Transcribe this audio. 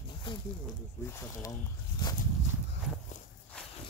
Some people will just leave stuff alone.